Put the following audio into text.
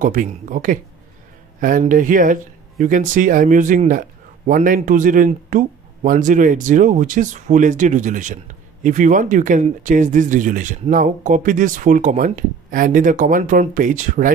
copying. Okay, and here you can see I am using 1920 into 1080, which is full HD resolution. If you want, you can change this resolution. Now copy this full command and in the command prompt page, right